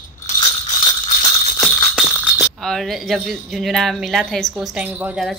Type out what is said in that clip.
और जब झुनझुना मिला था इसको उस टाइम में बहुत ज़्यादा।